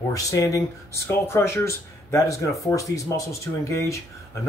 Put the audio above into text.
Or standing skullcrushers. That is going to force these muscles to engage.